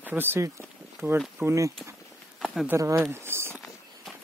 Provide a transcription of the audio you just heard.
Proceed toward Pune, otherwise.